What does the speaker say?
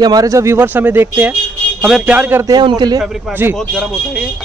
हमारे जो व्यूवर्स हमें देखते हैं, हमें प्यार करते हैं, उनके लिए। फैब्रिक में बहुत गर्म होता है ये।